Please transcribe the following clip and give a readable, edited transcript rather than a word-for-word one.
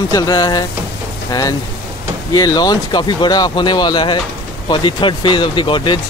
चल रहा है एंड ये लॉन्च काफ़ी बड़ा होने वाला है for the third phase of the Godrej.